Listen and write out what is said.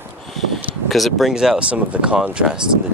Because it brings out some of the contrast in the